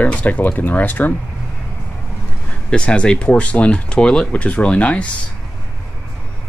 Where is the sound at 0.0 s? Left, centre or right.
Left.